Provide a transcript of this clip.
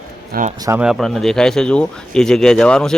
હા, સામે આપણને દેખાય છે, જુઓ, એ જગ્યાએ જવાનું છે.